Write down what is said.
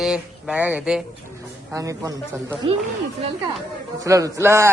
बॅगा घेते, आम्ही पण उचलतो. उचल का? उचला उचला.